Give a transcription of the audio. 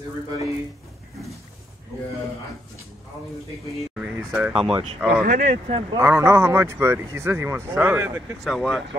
Everybody. Yeah, I don't even think we need. He said. How much? I don't know how much, but he says he wants to sell it. Sell what?